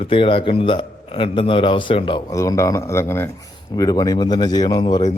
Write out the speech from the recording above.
വൃത്തികേടാക്കുന്ന ഒരവസ്ഥയുണ്ടാവും. അതുകൊണ്ടാണ് അതങ്ങനെ വീട് പണിയുമ്പം തന്നെ ചെയ്യണമെന്ന് പറയുന്നത്.